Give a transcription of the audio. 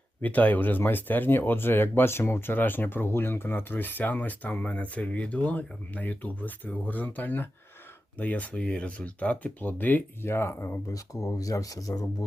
Вітаю вже з майстерні. Отже, як бачимо, вчорашня прогулянка на Тростян, ось там в мене це відео, я на YouTube виставив горизонтально, дає свої результати, плоди. Я обов'язково взявся за роботу.